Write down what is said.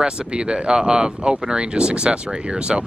Recipe of Open Range's success right here. So.